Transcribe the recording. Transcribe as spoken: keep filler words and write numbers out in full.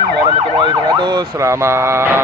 Warahmatullahi wabarakatuh. Selamat.